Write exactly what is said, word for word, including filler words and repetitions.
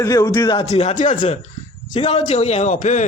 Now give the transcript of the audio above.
એવું થયું, સાચી સાચી વાત છે. શીખાડો છે એવું ઓફે.